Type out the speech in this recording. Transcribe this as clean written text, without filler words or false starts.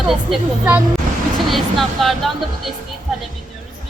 Destek olun. Bütün esnaflardan da bu desteği talep ediyoruz.